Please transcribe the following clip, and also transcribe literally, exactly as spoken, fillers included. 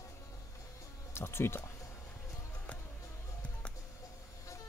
あ、着いた。